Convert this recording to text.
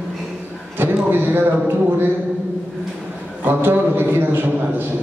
Tenemos que llegar a octubre con todos los que quieran sumarse.